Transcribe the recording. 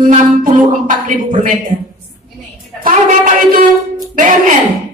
64.000 per meter. Tahu Bapak itu BMN?